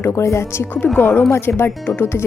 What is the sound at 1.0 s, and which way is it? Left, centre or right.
A woman's voice, left.